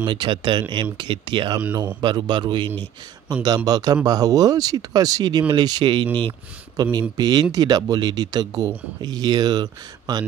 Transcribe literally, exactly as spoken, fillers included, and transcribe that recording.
Pemecatan M K T UMNO baru-baru ini menggambarkan bahawa situasi di Malaysia ini pemimpin tidak boleh ditegur. Ya, mana